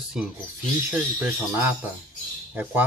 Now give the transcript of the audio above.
5. Fischer e Personata é